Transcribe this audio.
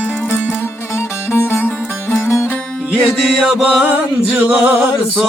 Yedi yabancılar.